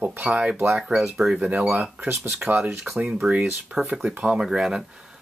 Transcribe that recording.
Pie, Black Raspberry Vanilla, Christmas Cottage, Clean Breeze, Perfectly Pomegranate,